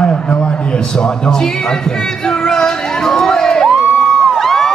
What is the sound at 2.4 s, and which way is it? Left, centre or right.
Crowd, centre.